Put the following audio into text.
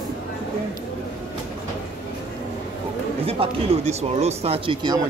Is it per kilo this one? Roasted chicken, how much?